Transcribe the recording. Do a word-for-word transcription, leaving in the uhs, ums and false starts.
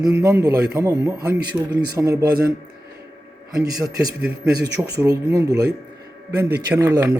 Dolayı, tamam mı? Hangisi olduğunu insanlar bazen hangisi tespit etmesi çok zor olduğundan dolayı ben de kenarlarını